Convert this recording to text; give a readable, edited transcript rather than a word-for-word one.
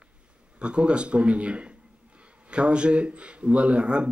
Pa koga spominje? Kaže: wal.